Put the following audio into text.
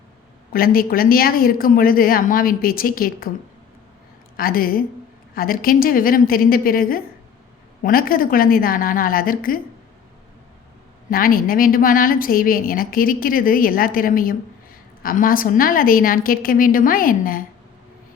குழந்தை குழந்தையாக இருக்கும் பொழுது அம்மாவின் பேச்சை கேட்கும். அது அதற்கென்ற விவரம் தெரிந்த பிறகு உனக்கு அது குழந்தைதான், ஆனால் அதற்கு நான் என்ன வேண்டுமானாலும் செய்வேன். எனக்கு இருக்கிறது எல்லா திறமையும். அம்மா சொன்னால் அதை நான் கேட்க வேண்டுமா என்ன?